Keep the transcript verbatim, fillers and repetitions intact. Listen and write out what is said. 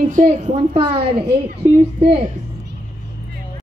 Six one five eight two six.